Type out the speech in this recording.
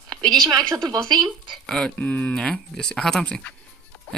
Vidíš ma, ak sa tu vozím? Nie, kde si? Aha, tam si.